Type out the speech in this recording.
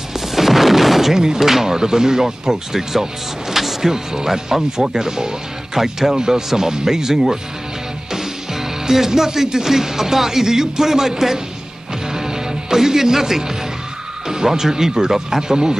Jamie Bernard of the New York Post exults. Skillful and unforgettable, Keitel does some amazing work. There's nothing to think about. Either you put in my bet, or you get nothing. Roger Ebert of At the Movies.